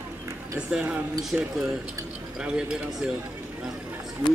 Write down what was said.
STH Mníšek právě vyrazil na svůj.